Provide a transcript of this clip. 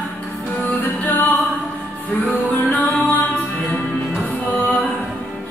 Through the door, through where no one's been before.